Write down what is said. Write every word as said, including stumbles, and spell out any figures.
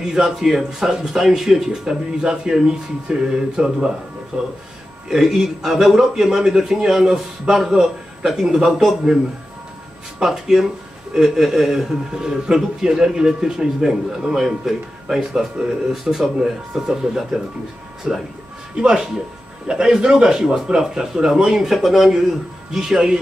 Stabilizację w, w całym świecie, stabilizację emisji C O dwa. No to, i, a w Europie mamy do czynienia no, z bardzo takim gwałtownym spadkiem e, e, produkcji energii elektrycznej z węgla. No, mają tutaj Państwa stosowne, stosowne daty na tym slajdzie. I właśnie, jaka jest druga siła sprawcza, która w moim przekonaniu dzisiaj